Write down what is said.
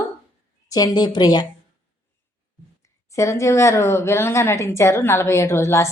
చండీప్రియ. చిరంజీవి గారు విలన్గా నటించారు 47 రోజులు. ఆ.